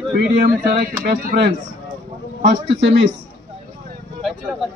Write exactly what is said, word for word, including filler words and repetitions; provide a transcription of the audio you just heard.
P D M select best friends first semis.